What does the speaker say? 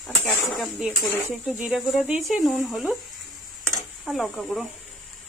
আর capsicum দিয়ে করেছি। একটু জিরে গুঁড়ো দিয়েছি, নুন, হলুদ আর লঙ্কা গুঁড়ো।